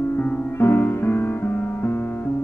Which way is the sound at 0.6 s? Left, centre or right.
Left.